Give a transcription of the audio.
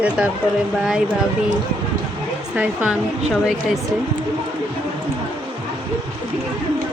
তারপরে ভাই, ভাবি, সাইফান সবাই খাইছে।